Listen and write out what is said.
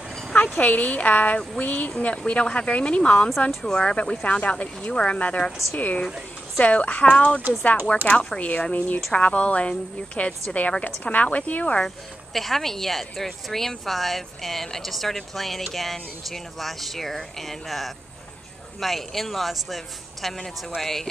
Hi, Caity. We don't have very many moms on tour, but we found out that you are a mother of two. So how does that work out for you? I mean, you travel and your kids, do they ever get to come out with you, or? They haven't yet. They're 3 and 5, and I just started playing again in June of last year, and my in-laws live 10 minutes away.